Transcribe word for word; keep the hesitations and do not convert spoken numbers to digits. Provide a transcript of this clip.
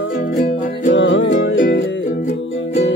হইলে।